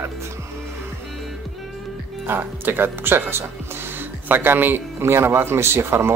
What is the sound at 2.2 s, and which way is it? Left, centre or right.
Speech, right.